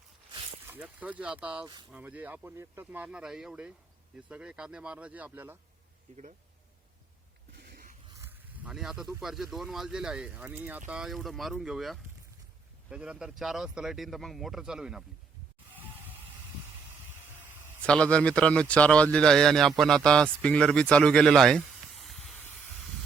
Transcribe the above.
एकटंच आता, म्हणजे आपण एकटंच मारणार आहे एवढे. हे सगळे कांदे मारण्याचे आपल्याला इकडं. आणि आता दुपारचे 2 वाजलेले आहे आणि आता एवढं मारून घेऊया. त्याच्यानंतर 4 वाजता लाईट येईन, तर मग मोटर चालू होईन आपली. चला तर मित्रांनो, 4 वाजलेले आहे आणि आपण आता स्प्रिंकलर बी चालू केलेला आहे.